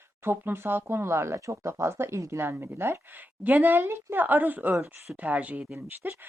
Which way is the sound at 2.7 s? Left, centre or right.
Right.